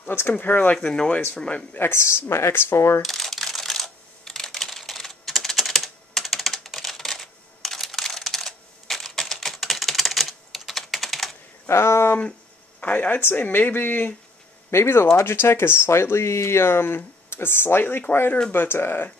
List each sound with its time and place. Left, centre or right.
0.1 s speech: left
0.7 s speech: centre
1.8 s speech: left
3.0 s typing: centre
11.6 s speech: left
12.8 s speech: left